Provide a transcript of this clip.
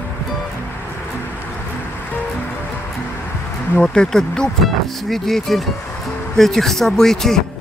Вот этот дуб свидетель этих событий.